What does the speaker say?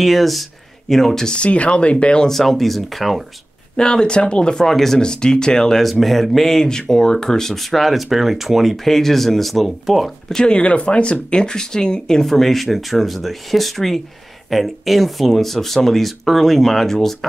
Ideas, you know, to see how they balance out these encounters. Now, the Temple of the Frog isn't as detailed as Mad Mage or Curse of Strahd. It's barely 20 pages in this little book. But you know, you're going to find some interesting information in terms of the history and influence of some of these early modules.